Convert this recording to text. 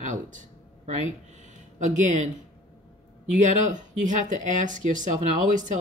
out, right? Again, you have to ask yourself, and I always tell